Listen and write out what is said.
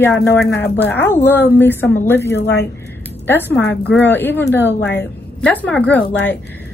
Y'all know or not, but I love me some Olivia. Like, that's my girl. Even though, like, that's my girl. Like,